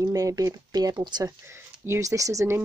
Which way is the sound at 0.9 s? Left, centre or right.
Right.